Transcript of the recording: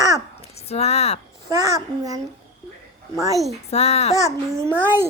บ ทราบ ทราบเหมือนไม่ ทราบ ทราบหรือไม่